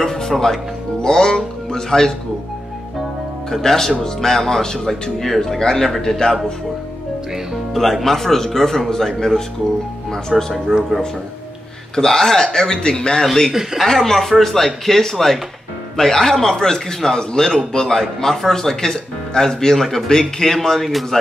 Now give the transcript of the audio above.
Girlfriend for like long was high school. Cause that shit was mad long. Shit was like 2 years. Like I never did that before. Damn. But like my first girlfriend was like middle school. My first like real girlfriend. Cause I had everything mad late. I had my first like kiss like I had my first kiss when I was little, but like my first like kiss as being like a big kid, my nigga, was like.